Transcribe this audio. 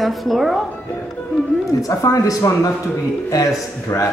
Floral? Yeah. I find this one not to be as